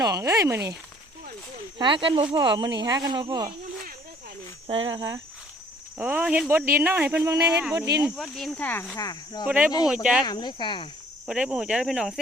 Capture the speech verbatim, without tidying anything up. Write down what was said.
น้องเอ้ยมื้อนี้ หากันบ่พอมื้อนี้หากันบ่พอ ใช่แล้วคะ โอ้เฮ็ดบดดินเนาะให้เพิ่นเบิ่งแหน่เฮ็ดบดดิน เฮ็ดบดดินค่ะค่ะ ผู้ใดบ่ฮู้จัก งามเลยค่ะ บ่ได้บ่ฮู้จักพี่น้อง。